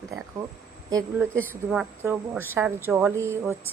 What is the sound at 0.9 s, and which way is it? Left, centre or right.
A woman's voice, centre.